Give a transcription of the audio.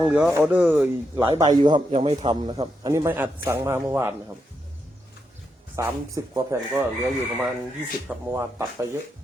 เหลือออเดอร์อีกหลายใบอยู่ครับ ยังไม่ทำนะครับ อันนี้ไม้อัดสั่งมาเมื่อวานนะครับ30กว่าแผ่นก็เหลืออยู่ประมาณ20ครับเมื่อวานตัดไปเยอะ